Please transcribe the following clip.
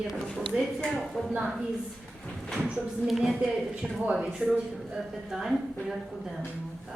Є пропозиція одна із, щоб змінити черговість питань порядку денного. Так.